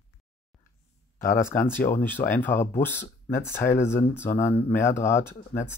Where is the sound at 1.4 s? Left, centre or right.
Centre.